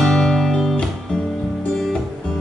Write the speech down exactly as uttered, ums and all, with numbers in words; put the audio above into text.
(no speech)